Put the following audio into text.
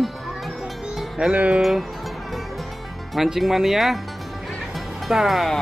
Halo. Mancing mania.